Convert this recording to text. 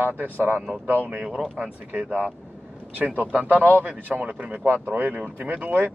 Saranno da 1 euro anziché da 189, diciamo le prime 4 e le ultime due.